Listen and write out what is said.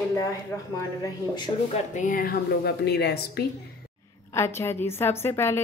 बिस्मिल्लाहिर्रहमानिर्रहीम। शुरू करते हैं हम लोग अपनी रेसिपी। अच्छा जी, सबसे पहले।